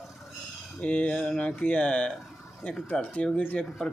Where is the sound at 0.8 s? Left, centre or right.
Left.